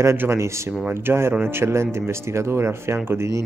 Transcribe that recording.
Era giovanissimo, ma già era un eccellente investigatore al fianco di